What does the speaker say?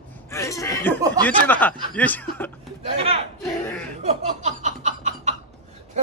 YouTuber、YouTuber。